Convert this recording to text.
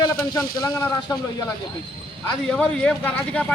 Pension Telangana రాష్ట్రంలో ఇవ్వాలని చెప్పి అది ఎవరు ఏ రాజకీయ.